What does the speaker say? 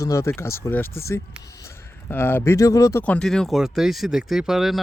বসুন্ধরাতে কাজ করে আসতেছি। ভিডিওগুলো তো কন্টিনিউ করতেইছি, দেখতেই পারেন।